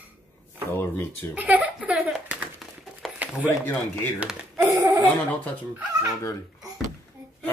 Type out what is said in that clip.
All over me too. Nobody get on Gator. No, no, don't touch him. They're all dirty.